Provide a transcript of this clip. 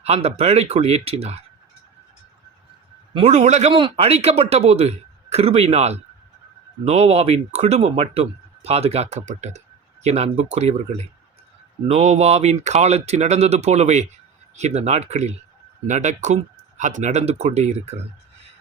அந்த பேழைக்குள் ஏற்றினார். முழு உலகமும் அழிக்கப்பட்ட போது கிருபையினால் நோவாவின் குடும்பம் மட்டும் பாதுகாக்கப்பட்டது. என் அன்புக்குரியவர்களே, நோவாவின் காலத்தில் நடந்தது போலவே இந்த நாட்களில் நடக்கும். அது நடந்து கொண்டே இருக்கிறது.